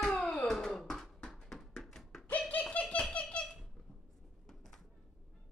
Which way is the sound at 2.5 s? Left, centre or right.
Left.